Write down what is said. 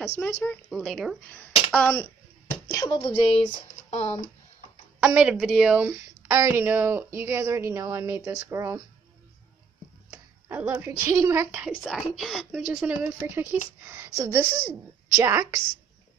Customize her later. Couple of days, I made a video. I already know, you guys already know I made this girl. I love her cutie mark. I'm sorry. I'm just in a mood for cookies. So this is Jax.